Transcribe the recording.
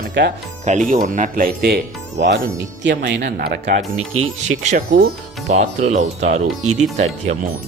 కనుక కలిగి ఉన్నట్లయితే వారు నిత్యమైన నరకాగ్నికి శిక్షకు పాత్రులవుతారు. ఇది తథ్యము.